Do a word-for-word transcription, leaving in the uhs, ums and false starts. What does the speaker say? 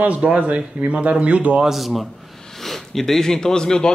Umas doses aí. E me mandaram mil doses, mano. E desde então as mil doses.